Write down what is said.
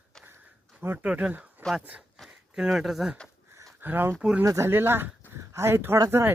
हो, टोटल 5 किलोमीटरचा राऊंड पूर्ण झालेला आहे, थोडाच राहिला.